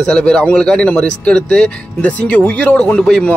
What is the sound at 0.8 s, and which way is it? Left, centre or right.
Speech, left.